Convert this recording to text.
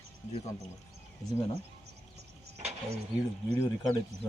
జీవితాంతం వరకు. నిజమేనా? వీడియో రికార్డ్ అవుతుంది.